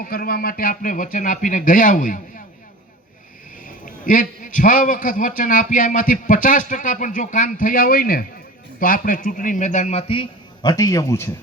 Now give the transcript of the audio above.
કરવા માટે આપણે વચન આપીને ગયા હોય, એ 6 વખત વચન આપ્યા એમાંથી 50% પણ જો કામ થયા હોય ને તો આપણે ચૂંટણી મેદાનમાંથી હટી જવું છે.